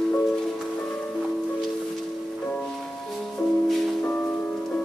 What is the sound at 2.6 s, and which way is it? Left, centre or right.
Music, centre.